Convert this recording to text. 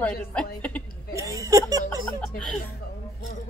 Right in my face. Very slowly tip the phone forward.